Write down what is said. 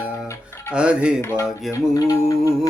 అదే భాగ్యము.